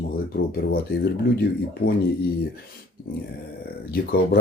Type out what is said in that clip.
Могли прооперувати і верблюдів, і поні, і дикобразів.